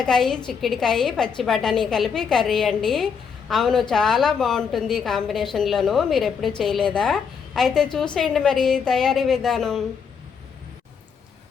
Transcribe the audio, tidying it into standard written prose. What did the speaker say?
కాయ, చిక్కుడుకాయ, పచ్చి బఠానీ కలిపి కర్రీ అండి. అవును, చాలా బాగుంటుంది కాంబినేషన్లోను. మీరు ఎప్పుడూ చేయలేదా? అయితే చూసేయండి మరి తయారీ విధానం.